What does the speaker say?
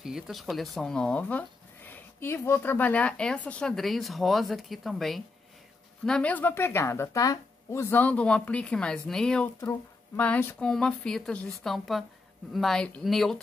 Fitas, coleção nova. E vou trabalhar essa xadrez rosa aqui também, na mesma pegada, tá? Usando um aplique mais neutro, mas com uma fita de estampa mais neutra.